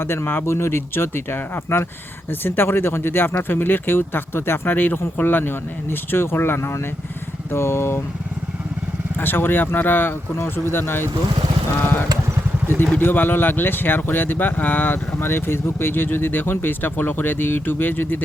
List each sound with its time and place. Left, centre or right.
0.0 s speech: left
7.5 s vehicle: left
9.1 s speech: left
12.6 s speech: left